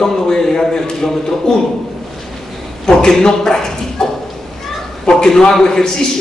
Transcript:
No voy a llegar ni al kilómetro 1, porque no practico, porque no hago ejercicio.